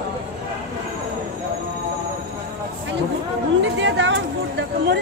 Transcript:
হুন্ডি দিয়ে দেওয়া।